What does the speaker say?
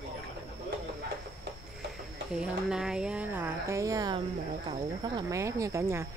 Thì hôm nay là cái mộ cậu rất là mát nha cả nhà.